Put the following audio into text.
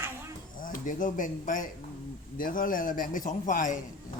เดี๋ยวก็แบ่งไป เดี๋ยวเขาอะไรแบ่งไปสองฝ่าย